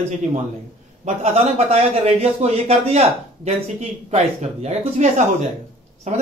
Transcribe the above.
Density मान लेंगे, but अचानक बताएगा कि रेडियस को ये कर दिया, डेंसिटी ट्वाइस कर दिया, या कुछ भी ऐसा हो जाएगा, समझ।